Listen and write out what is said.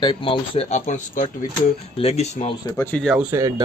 ટાઈપમાં આવશે. આ પણ સ્કર્ટ વિથ લેગિસમાં આવશે. પછી જે આવશે એ.